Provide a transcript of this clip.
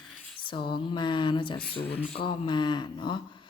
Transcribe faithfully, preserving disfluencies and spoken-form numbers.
สองมาเนาะจ้ะศูนย์ก็มาเนาะ